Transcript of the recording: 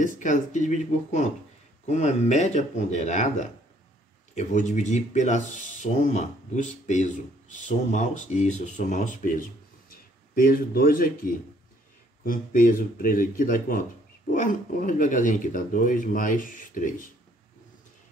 Nesse caso aqui, divide por quanto? Como é média ponderada, eu vou dividir pela soma dos pesos. Somar os pesos. Peso 2 aqui, com peso 3 aqui, dá quanto? Vou devagarzinho aqui, dá 2 mais 3.